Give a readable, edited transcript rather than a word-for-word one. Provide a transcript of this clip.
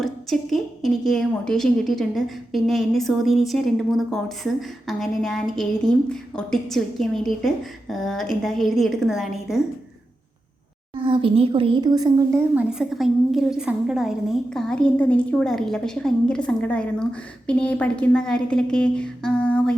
കുറച്ചൊക്കെ എനിക്ക് മോട്ടിവേഷൻ കിട്ടിയിട്ടുണ്ട്. പിന്നെ എന്നെ സ്വാധീനിച്ച 2-3 കോട്ട്സ് അങ്ങനെ ഞാൻ എഴുതിയും ഒട്ടിച്ച് വയ്ക്കാൻ വേണ്ടിയിട്ട് എഴുതിയെടുക്കുന്നതാണിത്. പിന്നെ കുറേ ദിവസം കൊണ്ട് മനസ്സൊക്കെ ഭയങ്കര ഒരു സങ്കടമായിരുന്നേ. കാര്യം എന്തെന്ന് എനിക്കൂടെ അറിയില്ല, പക്ഷേ ഭയങ്കര സങ്കടമായിരുന്നു. പിന്നെ പഠിക്കുന്ന കാര്യത്തിലൊക്കെ.